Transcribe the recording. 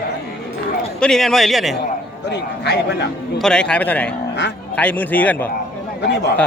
ตัวนี้แม่นบ่ไอเลียนนี่ ตัวนี้ขายเพิ่นล่ะ เท่าไหร่ขายไปเท่าไหร่ ฮะ ขาย14,000กันบ่ ตัวนี้บ่